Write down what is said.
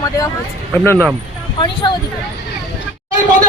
দেওয়া হয়েছে। আপনার নাম? অনিশা অধিকারী। পদে।